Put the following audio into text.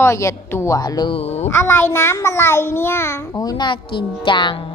อย่าตั๋วเลย อะไรน้ำอะไรเนี่ย โอ้ย น่ากินจัง